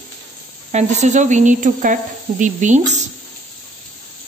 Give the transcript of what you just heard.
And this is how we need to cut the beans.